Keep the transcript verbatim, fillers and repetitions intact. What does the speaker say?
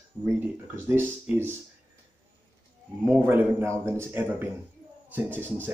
Read it, because this is more relevant now than it's ever been since its inception.